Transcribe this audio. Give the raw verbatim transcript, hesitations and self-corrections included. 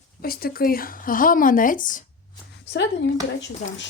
Ось такий гаманець. Всередині він, до речі, замшевий.